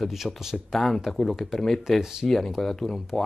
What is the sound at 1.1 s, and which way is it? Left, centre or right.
Speech, centre.